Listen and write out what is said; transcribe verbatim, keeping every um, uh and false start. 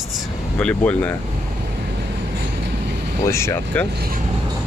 Волейбольная площадка.